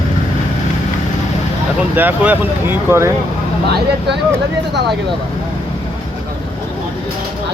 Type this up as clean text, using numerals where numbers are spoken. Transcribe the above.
এখন দেখো এখন কি করে। বাইরে একটুখানি ফেলে দিয়েছে তার আগে দাদা।